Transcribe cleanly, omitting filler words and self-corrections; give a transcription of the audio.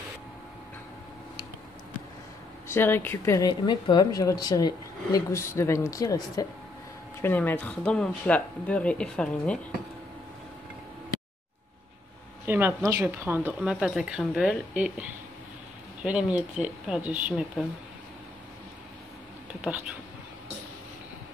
J'ai récupéré mes pommes, j'ai retiré les gousses de vanille qui restaient. Je vais les mettre dans mon plat beurré et fariné. Et maintenant, je vais prendre ma pâte à crumble et je vais l'émietter par-dessus mes pommes. Un peu partout.